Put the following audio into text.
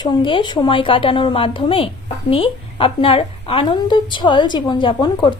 সঙ্গে সময় কাটানোর মাধ্যমে আপনি আপনার আনন্দোচ্ছল জীবনযাপন করতে।